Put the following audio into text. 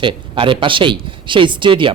আর এ পাশেই সেই স্টেডিয়াম।